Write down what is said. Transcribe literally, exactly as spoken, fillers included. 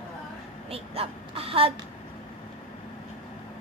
Make them a hug.